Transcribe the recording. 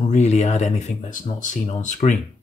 Really add anything that's not seen on screen.